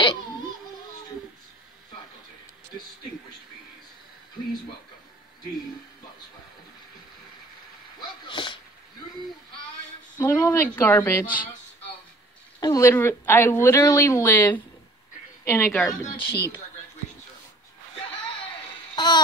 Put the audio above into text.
Students, faculty, distinguished bees, please welcome Dean Buzzwell. Welcome, new Hive Look at all the garbage. I literally live in a garbage heap.